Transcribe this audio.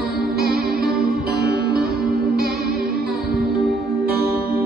(no speech)